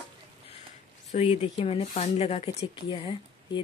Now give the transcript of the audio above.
सो ये देखिए मैंने पानी लगा के चेक किया है, ये।